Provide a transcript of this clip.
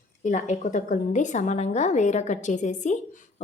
ఇలా ఎక్కువ తక్కువ ఉంది సమానంగా వేరే కట్ చేసేసి.